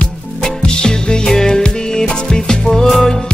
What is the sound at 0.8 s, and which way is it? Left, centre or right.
Music, centre.